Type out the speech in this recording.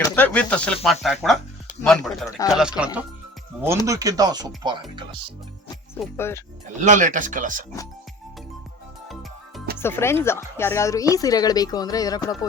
ಇರುತ್ತೆ. With silk mark tag ಕೂಡ ಬಂದ್ಬಿಡುತ್ತೆ ನೋಡಿ. ಕಲರ್ಸ್ಗಳಂತೂ ಒಂದಕ್ಕಿಂತ ಸೂಪರ್ ಆಗಿ ಕಲರ್ಸ್. ಸೂಪರ್. ಎಲ್ಲ latest colours. So friends, ಯಾರಿಗಾದ್ರೂ ಈ ಸೀರೆಗಳು ಬೇಕು ಅಂದ್ರೆ ಇದರ ಕೂಡ.